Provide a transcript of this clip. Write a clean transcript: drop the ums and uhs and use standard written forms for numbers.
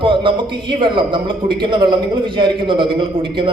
അപ്പോൾ നമുക്ക് ഈ വെള്ളം, നമ്മൾ കുടിക്കുന്ന വെള്ളം, നിങ്ങൾ വിചാരിക്കുന്നുണ്ടോ നിങ്ങൾ കുടിക്കുന്ന